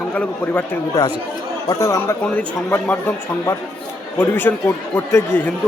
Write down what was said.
সংখ্যালঘু পরিবার থেকে উঠে আসে। অর্থাৎ আমরা কোনোদিন সংবাদ মাধ্যম সংবাদ পরিবেশন করতে গিয়ে হিন্দু।